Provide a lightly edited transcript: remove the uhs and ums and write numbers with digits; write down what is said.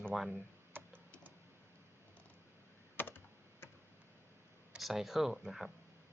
one cycle นะครับ